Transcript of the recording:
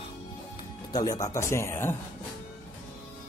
Kita lihat atasnya ya.